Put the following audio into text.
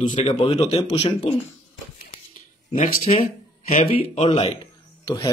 दूसरे के अपोजिट होते हैं push and pull. Next है हैवी और लाइट। तो।